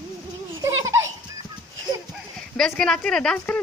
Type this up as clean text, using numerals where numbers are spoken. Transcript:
Base के नाची रे, डांस करे।